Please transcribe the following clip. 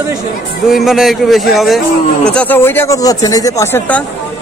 2 মনে একটু বেশি হবে। তো চাচা ওইটা কত যাচ্ছেন এই যে পাশেরটা?